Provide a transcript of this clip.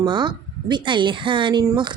B അൽഹാനിൻ.